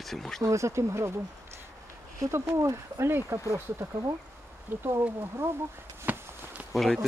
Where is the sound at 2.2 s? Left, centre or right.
Right.